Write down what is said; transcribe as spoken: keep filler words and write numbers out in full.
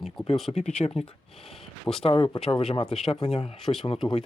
Купив собі підшипник, поставив, почав вижимати зчеплення, щось воно туго йде.